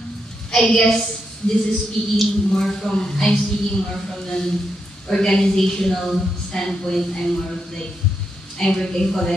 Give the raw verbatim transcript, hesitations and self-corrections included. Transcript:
I guess this is speaking more from, I'm speaking more from an organizational standpoint. I'm more of like, I work in